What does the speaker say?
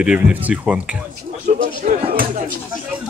Деревни в Тихонке.